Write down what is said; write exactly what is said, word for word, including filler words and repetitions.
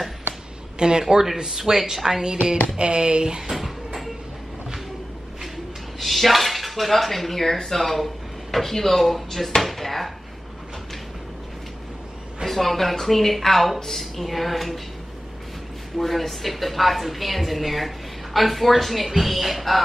And in order to switch, I needed a shelf put up in here, so Kilo just did that. So I'm gonna clean it out and we're gonna stick the pots and pans in there. Unfortunately, um,